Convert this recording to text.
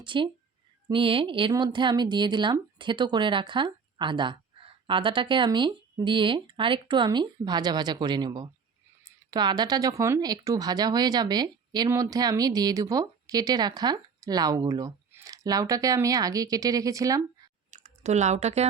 নিয়ে এর মধ্যে আমি দিয়ে দিলাম থেতো করে রাখা আদা। আদাটাকে আমি দিয়ে আরেকটু আমি ভাজা ভাজা করে নেব। তো আদাটা যখন একটু ভাজা হয়ে যাবে, এর মধ্যে আমি দিয়ে দেব কেটে রাখা লাউগুলো। লাউটাকে আমি আগে কেটে রেখেছিলাম। তো লাউটাকে।